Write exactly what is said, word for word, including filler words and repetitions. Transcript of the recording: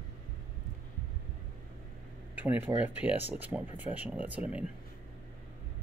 twenty-four F P S looks more professional, that's what I mean.